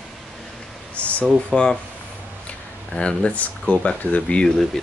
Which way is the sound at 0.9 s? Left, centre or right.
Left.